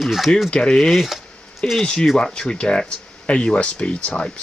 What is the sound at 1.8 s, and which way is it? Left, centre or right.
Speech, centre.